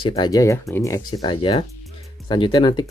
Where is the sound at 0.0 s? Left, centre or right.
Centre.